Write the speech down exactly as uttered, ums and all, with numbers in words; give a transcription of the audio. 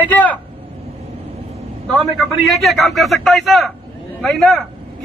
है क्या? गांव में कंपनी है क्या? काम कर सकता है ऐसा? नहीं ना।